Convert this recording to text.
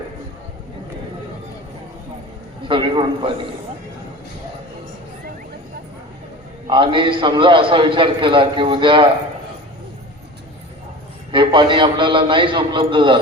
सगळीकडून पाणी. आणि समजा असा विचार केला की उद्या हे पाणी आपल्याला नाहीच उपलब्ध झालं.